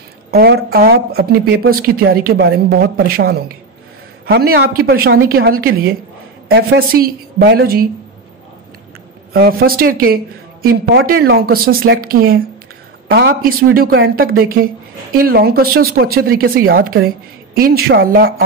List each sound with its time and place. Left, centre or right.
0.3 s a woman's voice: right
9.3 s a woman's voice: right